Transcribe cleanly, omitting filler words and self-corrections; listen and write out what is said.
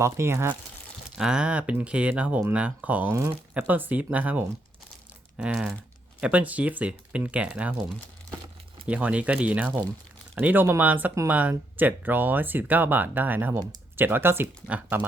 บล็อกนี่ฮะ เป็นเคสนะครับผมนะ ของ Apple Sheep นะครับผม Apple Sheep สิ เป็นแกะนะครับผม ยี่ห้อนี้ก็ดีนะครับผม อันนี้โดนประมาณสักประมาณ 749 บาทได้นะครับผม 790 อ่ะประมาณ